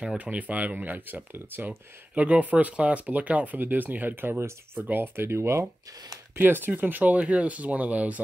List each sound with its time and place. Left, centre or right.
0.2 s speech: right
2.1 s speech: right
6.3 s speech: right